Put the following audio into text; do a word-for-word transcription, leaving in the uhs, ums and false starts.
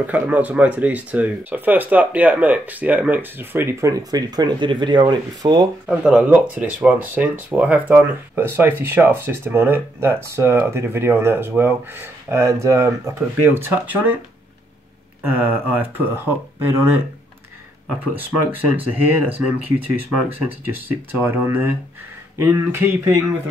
A couple of mods I made to these two. So first up, the AtomX. The AtomX is a three D printed three D printer. I did a video on it before. I haven't done a lot to this one since. What I have done, put a safety shut-off system on it. That's uh, I did a video on that as well. And um, I put a B L Touch on it. Uh, I've put a hotbed on it. I put a smoke sensor here. That's an M Q two smoke sensor, just zip tied on there. In keeping with the